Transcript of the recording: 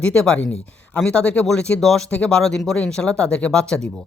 দিতে পারিনি। আমি তাদেরকে বলেছি 10 থেকে 12 দিন পরে ইনশাল্লাহ তাদেরকে বাচ্চা দিব।